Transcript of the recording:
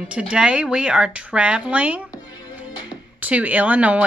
Today we are traveling to Illinois.